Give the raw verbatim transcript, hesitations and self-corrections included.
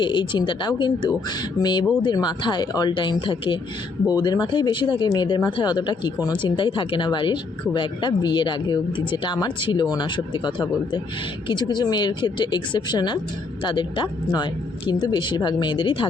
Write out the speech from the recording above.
এই চিন্তাটাও কিন্তু মেয়ে বউদের মাথায় অল টাইম থাকে। বউদের মাথায় বেশি থাকে, মেয়েদের মাথায় অতটা কি কোনো চিন্তাই থাকে না বাড়ির খুব একটা বিয়ের আগে অবধি, যেটা আমার ছিলও না সত্যি কথা বলতে। কিছু কিছু মেয়ের ক্ষেত্রে এক্সেপশনাল, তাদেরটা নয়, কিন্তু বেশিরভাগ মেয়েদেরই থাকে।